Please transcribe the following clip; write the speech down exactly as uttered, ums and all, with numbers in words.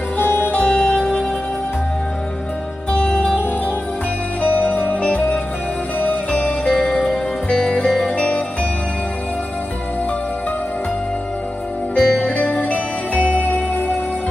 (no speech)